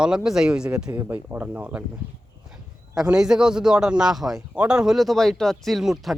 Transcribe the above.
লাগবে, যাই ওই জায়গা থেকে ভাই অর্ডার নেওয়া লাগবে। এখন এই জায়গাও যদি অর্ডার না হয়, অর্ডার হলে তো ভাই এটা চিলমুট থাকবে।